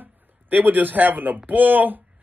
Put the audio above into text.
They were just having a ball.